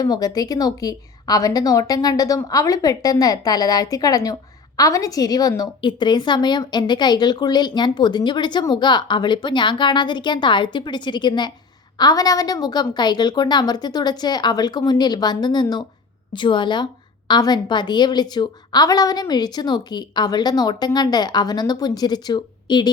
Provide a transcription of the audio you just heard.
മുഖത്തേക്ക് നോക്കി. അവന്റെ നോട്ടം കണ്ടതും അവൾ പെട്ടെന്ന് തലതാഴ്ത്തി കളഞ്ഞു. അവന് ചിരി വന്നു. ഇത്രയും സമയം എന്റെ കൈകൾക്കുള്ളിൽ ഞാൻ പൊതിഞ്ഞു പിടിച്ച മുഖ അവളിപ്പോ ഞാൻ കാണാതിരിക്കാൻ താഴ്ത്തി പിടിച്ചിരിക്കുന്നെ. അവൻ അവന്റെ മുഖം കൈകൾ കൊണ്ട് അമർത്തി തുടച്ച് അവൾക്ക് മുന്നിൽ വന്നു നിന്നു. ജ്വാല, അവൻ പതിയെ വിളിച്ചു. അവൾ അവനെ മിഴിച്ചു നോക്കി. അവളുടെ നോട്ടം കണ്ട് അവനൊന്ന് പുഞ്ചിരിച്ചു. ഇടി.